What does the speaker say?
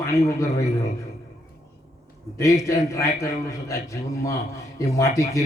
પાણી વગર રહી રહ્યો છું. Test and try કરેલું છે કે આ જીવનમાં એ માટી.